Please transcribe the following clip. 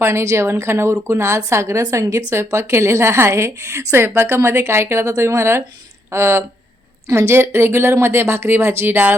पाणी जेवण खाणं उरकून आज सागर संगीत स्वयंपाक केलेला आहे. स्वयंपाकामध्ये काय केलं तर तुम्ही म्हणाल, म्हणजे रेग्युलरमध्ये भाकरी, भाजी, डाळ.